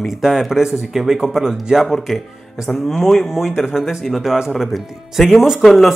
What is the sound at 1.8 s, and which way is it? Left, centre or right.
Speech, centre.